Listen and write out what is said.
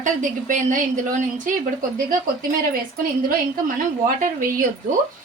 Water దిగిపోయిందా ఇందులో నుంచి. ఇప్పుడు కొద్దిగా కొత్తిమీర వేసుకుని ఇందులో ఇంకా మనం వాటర్ వేయొద్దు.